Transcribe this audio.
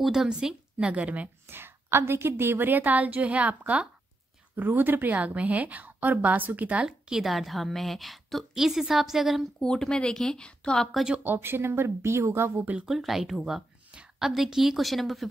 ऊधम सिंह नगर में। अब देखिए देवरिया ताल जो है आपका रुद्रप्रयाग में है और बासुकी ताल केदारधाम में है। तो इस हिसाब से अगर हम कोट में देखें तो आपका जो option number B होगा वो बिल्कुल राइट होगा। अब देखिए क्वेश्चन नंबर।